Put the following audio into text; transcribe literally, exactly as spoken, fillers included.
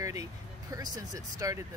Persons that started the